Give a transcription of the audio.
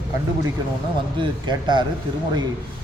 கண்டுபிடிக்கணும்னு வந்து கேட்டார். திருமுறை.